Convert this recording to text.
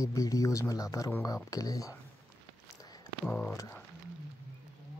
Videos मैं लाता रहूँगा आपके लिए। और।